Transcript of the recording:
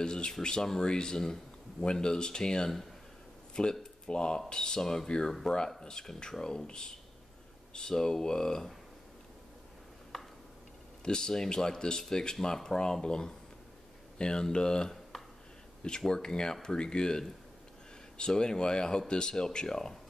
Is for some reason Windows 10 flip-flopped some of your brightness controls. So this seems like this fixed my problem, and it's working out pretty good. So anyway, I hope this helps y'all.